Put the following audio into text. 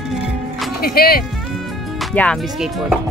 Ya, ambil skateboard.